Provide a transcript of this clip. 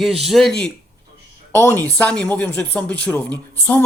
Jeżeli oni sami mówią, że chcą być równi, są.